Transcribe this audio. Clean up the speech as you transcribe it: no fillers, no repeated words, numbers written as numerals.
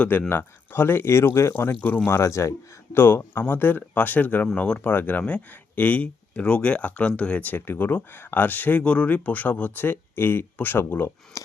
দেন না, ফলে এই রোগে অনেক গরু মারা যায়। তো আমাদের পাশের গ্রাম নগরপাড়া গ্রামে এই রোগে আক্রান্ত হয়েছে একটি গরু, আর সেই গরুরই প্রসাব হচ্ছে এই প্রসাবগুলো।